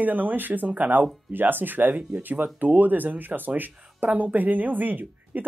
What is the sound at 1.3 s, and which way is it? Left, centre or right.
Speech, right.